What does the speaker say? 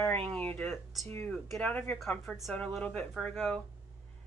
You to get out of your comfort zone a little bit, Virgo.